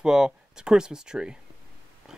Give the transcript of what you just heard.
Well, it's a Christmas tree.